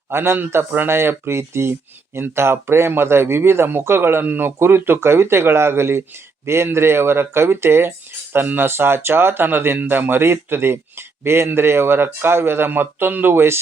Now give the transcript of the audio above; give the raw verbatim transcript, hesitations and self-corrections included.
ಅನಂತ ಪ್ರಣಯ ಪ್ರೀತಿ ಇಂತಹ ಪ್ರೇಮದ ವಿವಿಧ ಮುಖಗಳನ್ನು ಕುರಿತ ಕವಿತೆಗಳಾಗಲಿ ಬೇಂದ್ರೆಯವರ ಕವಿತೆ ತನ್ನ ಸಾಚಾತನದಿಂದ ಮೆರೆಯುತ್ತದೆ. ಬೇಂದ್ರೆಯವರ ಕಾವ್ಯದ ಮತ್ತೊಂದು.